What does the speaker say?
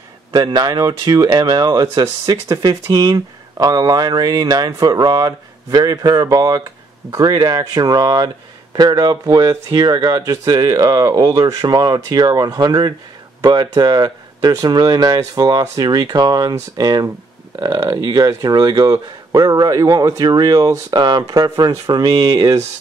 The 902 ML, it's a 6 to 15 on the line rating, 9-foot rod, very parabolic, great action rod. Paired up with, here I got just a older Shimano TR100, but there's some really nice Velocity Recons, and you guys can really go whatever route you want with your reels. Preference for me is